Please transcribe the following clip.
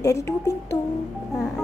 Dia ada dua pintu.